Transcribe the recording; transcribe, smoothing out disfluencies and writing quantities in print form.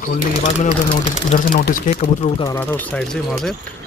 खोलने के बाद मैंने उधर से नोटिस किया कबूतर उड़ कर आ रहा था उस साइड से, वहाँ से।